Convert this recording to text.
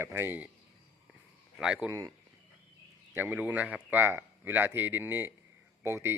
ให้ หลายคน ยังไม่รู้นะครับว่าเวลาเทดินนี่ปกติ